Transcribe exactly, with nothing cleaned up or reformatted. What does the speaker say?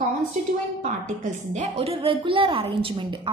Constituent പാർട്ടിക്കിൾസിന്റെ ഒരു regular arrangement.